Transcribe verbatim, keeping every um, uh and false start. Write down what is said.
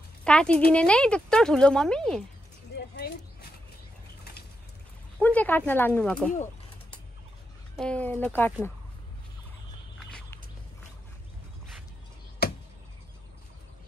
काटिदिने नै त्यत्रो ठुलो मम्मी। कुन चाहिँ काट्न लाग्नु भएको? ए ल काट्न।